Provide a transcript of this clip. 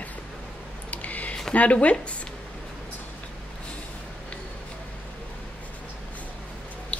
Now the width.